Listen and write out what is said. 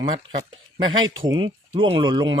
มัดครับ ไม่ให้ถุงร่วงหล่นลงมา